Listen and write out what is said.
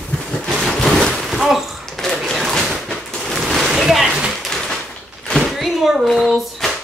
Oh, there we go. I got 3 more rolls.